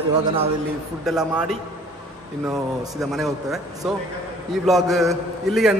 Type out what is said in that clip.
ಇವಾಗ ನಾವಿಲ್ಲಿ ಫುಡ್ ಎಲ್ಲ ಮಾಡಿ ಇನ್ನು ಸೀದಾ ಮನೆಗೆ ಹೋಗ್ತೇವೆ. ಸೊ ಈ ಬ್ಲಾಗ್ ಇಲ್ಲಿಗೆ.